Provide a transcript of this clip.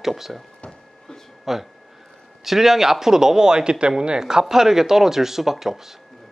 없어요. 그렇죠. 네. 질량이 앞으로 넘어와 있기 때문에 가파르게 떨어질 수밖에 없어.